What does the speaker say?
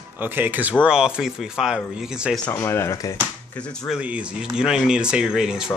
Okay, because we're all 335, or you can say something like that, okay? Because it's really easy. You don't even need to save your ratings for